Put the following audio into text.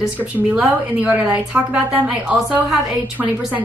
Description below in the order that I talk about them. I also have a 20%